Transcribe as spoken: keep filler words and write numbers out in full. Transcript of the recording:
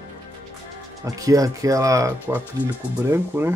Aqui é aquela com acrílico branco, né?